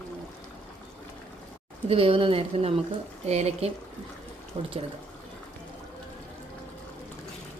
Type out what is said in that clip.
ഇത് വേവുന്ന നേരത്തിന് നമുക്ക് ഏലക്കയും പൊടിച്ചെടുക്കാം.